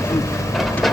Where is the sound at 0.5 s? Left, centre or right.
Centre.